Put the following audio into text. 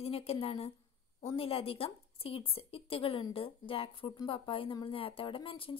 ഇതിനൊക്കെ എന്താണ്? ഒന്നിലധികം സീഡ്സ്, വിത്തുകളുണ്ട്. ജാക്ക് ഫ്രൂട്ടും പപ്പായും നമ്മൾ നേരത്തെ അവിടെ മെൻഷൻ.